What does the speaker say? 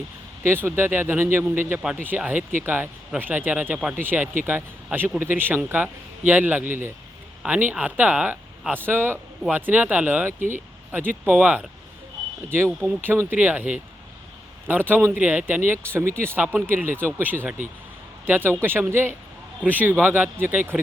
ते सुद्धा त्या धनंजय मुंडेंच्या पाठीशी आहेत की काय, भ्रष्टाचाराच्या पाठीशी आहेत की काय, अशी कुठेतरी शंका यायला लागलेली आहे. आणि आता असं वाचण्यात आलं की अजित पवार जे उपमुख्यमंत्री आहेत, अर्थमंत्री आहेत, त्यांनी एक समिती स्थापन केलेली आहे चौकशीसाठी. त्या चौकशा म्हणजे कृषी विभागात जे काही खरेदी.